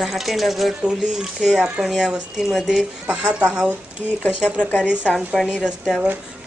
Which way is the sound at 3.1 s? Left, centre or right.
Right.